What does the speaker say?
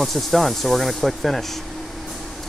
Once it's done, so we're going to click finish.